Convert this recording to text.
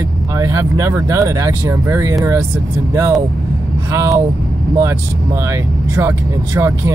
I have never done it, actually. I'm very interested to know how much my truck and truck